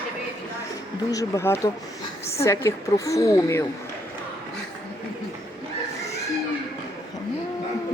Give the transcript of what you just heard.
Дуже багато всяких профумів.